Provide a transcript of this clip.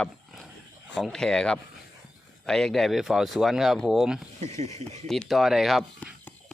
ของแท้ครับ ไปอยากได้ไปเฝ้าสวนครับผม ติดต่อได้ครับ